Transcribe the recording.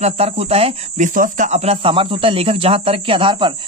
अपना तर्क होता है, विश्वास का अपना सामर्थ्य होता है। लेखक जहां तर्क के आधार पर